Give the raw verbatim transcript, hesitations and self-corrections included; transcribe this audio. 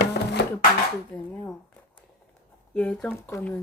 이렇게 보시게 되면 예전 거는.